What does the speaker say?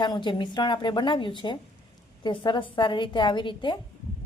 જે મિશ્રણ આપણે બનાવ્યું છે તે સરસ સારી રીતે આવી રીતે.